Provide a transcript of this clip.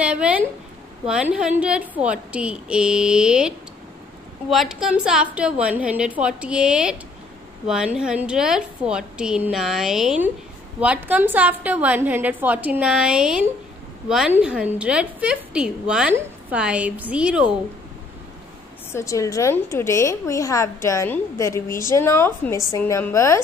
7, 148. What comes after 148? 149. What comes after 149? 150. 150. So children, today we have done the revision of missing numbers.